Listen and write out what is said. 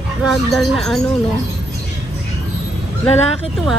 Ragdoll na ano, no? Lalaki to ah.